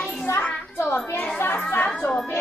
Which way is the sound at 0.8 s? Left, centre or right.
Left.